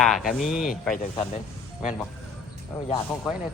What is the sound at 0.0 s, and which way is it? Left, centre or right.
Speech, centre.